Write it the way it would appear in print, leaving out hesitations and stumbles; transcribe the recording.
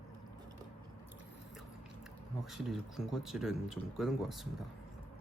확실히 군것질은 좀 끄는 것 같습니다.